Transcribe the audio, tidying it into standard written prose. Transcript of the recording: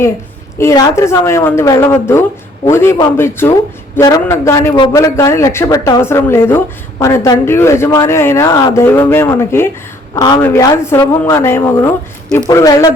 ఈ రాత్రి సమయం అందు వెళ్ళవద్దు. ఊది పంపించు. జ్వరంకు కానీ బొబ్బలకు కానీ లక్ష్య పెట్ట అవసరం లేదు. మన తండ్రి యజమాని అయిన ఆ దైవమే మనకి. ఆమె వ్యాధి సులభంగా నయమగును. ఇప్పుడు వెళ్ళ.